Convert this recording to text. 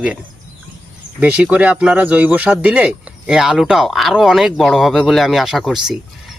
বেশি করে আপনারা জৈব সার দিলে এই আলুটাও আরও অনেক বড় হবে বলে আমি আশা করছি।